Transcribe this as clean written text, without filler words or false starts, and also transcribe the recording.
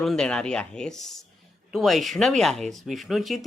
देणारी आहेस. तू वैष्णवी आहेस, विष्णूची.